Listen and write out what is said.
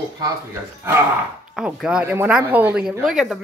Walk past me, he goes, ah! Oh, God. And when I'm holding him, look at the